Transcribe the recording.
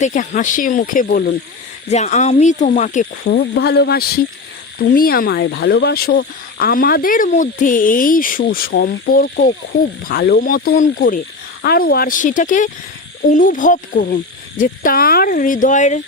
থেকে হাসি মুখে বলুন যে আমি তোমাকে খুব ভালোবাসি, তুমি আমায় ভালোবাসো, আমাদের মধ্যে এই সুসম্পর্ক খুব ভালো মতন করে আর সেটাকে অনুভব করুন যে তার হৃদয়ের।